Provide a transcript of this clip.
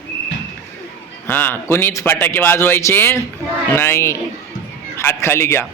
हा, कुणीच फटाके वाजवायचे नाही. हात खाली घ्या.